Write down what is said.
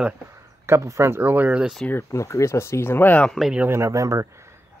A couple friends earlier this year in the Christmas season, well, maybe early November,